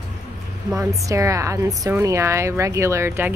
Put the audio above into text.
Monstera adansonii regular